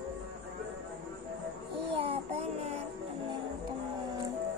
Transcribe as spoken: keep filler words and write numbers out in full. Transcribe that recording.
Iya benar teman-teman.